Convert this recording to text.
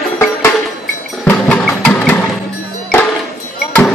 (no speech)